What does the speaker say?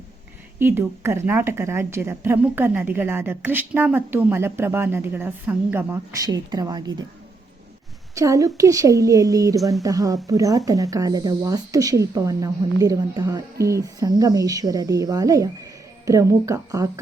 ಇದು ಕರ್ನಾಟಕ ರಾಜ್ಯದ ಪ್ರಮುಖ ನದಿಗಳಾದ ಕೃಷ್ಣ ಮತ್ತು ಮಲಪ್ರಭಾ ನದಿಗಳ ಸಂಗಮ ಕ್ಷೇತ್ರವಾಗಿದೆ. ಚಾಲುಕ್ಯ ಶೈಲಿಯಲ್ಲಿ ಇರುವಂತಹ ಪುರಾತನ ಕಾಲದ ವಾಸ್ತುಶಿಲ್ಪವನ್ನು ಹೊಂದಿರುವಂತಹ ಈ ಸಂಗಮೇಶ್ವರ ದೇವಾಲಯ ಪ್ರಮುಖ.